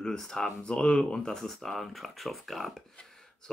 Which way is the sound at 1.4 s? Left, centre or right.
Centre.